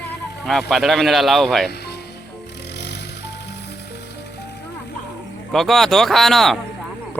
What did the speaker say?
હા, પાતળા મીંદડા લાવો ભાઈ. કોકો તો ખાવાનો.